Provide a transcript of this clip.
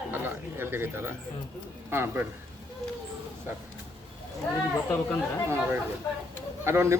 ಅಲ್ಲ, ಎಲ್ಲಿಗೈತಲ್ಲ. ಹಾಂ, ಬಿಡ್ರಿ, ಸಾಕು. ಇದು ಗೊತ್ತಾಗ್ಬೇಕಂದ್ರೆ. ಹಾಂ, ರೈಟ್, ಅದೊಂದು.